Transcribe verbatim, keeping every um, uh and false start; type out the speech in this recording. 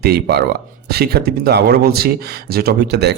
পারবা। শিক্ষার্থীবৃন্দ, আবারও বলছি যে টপিকটা দেখ।